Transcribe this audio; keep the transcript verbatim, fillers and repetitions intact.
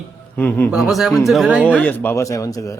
हम्म, हम्म, बाबासाहेबांचं घर आहे ना? येस, बाबासाहेबांचं घर.